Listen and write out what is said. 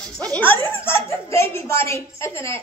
What is Oh, this is like this baby bunny, isn't it?